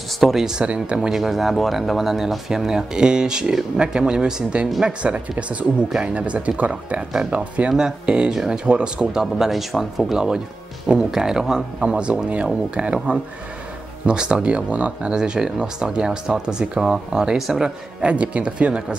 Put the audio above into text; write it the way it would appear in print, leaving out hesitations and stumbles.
Sztori szerintem, hogy igazából rendben van ennél a filmnél. És meg kell mondjam őszintén, megszeretjük ezt az Umukai nevezetű karaktert ebbe a filmbe, és egy horoszkópdalba bele is van foglalva, hogy Umukai rohan, Amazónia Umukai rohan, nosztalgia vonat, mert ez is egy nosztalgiához tartozik a részemről. Egyébként a filmnek az